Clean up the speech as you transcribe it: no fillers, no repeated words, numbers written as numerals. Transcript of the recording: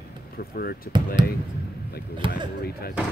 prefer to play, like a rivalry type?